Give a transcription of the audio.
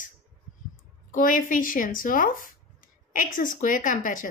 Coefficients of x square compare చేద్దాం.